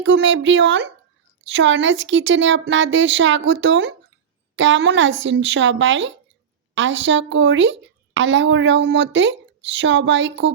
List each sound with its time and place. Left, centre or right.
0.0 s a woman's voice: right